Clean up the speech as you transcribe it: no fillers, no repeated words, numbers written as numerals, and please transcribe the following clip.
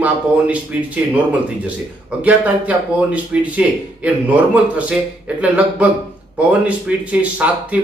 આ પવનની સ્પીડ છે એ નોર્મલ થઈ જશે. 11 તારીખથી આ પવનની સ્પીડ છે એ નોર્મલ થશે, એટલે લગભગ પવનની સ્પીડ છે 7થી